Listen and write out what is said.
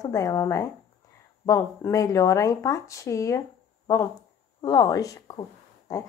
Dela, né? Bom, melhora a empatia. Bom, lógico, né?